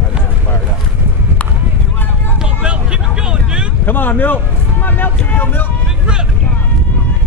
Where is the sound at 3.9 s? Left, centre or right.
Left.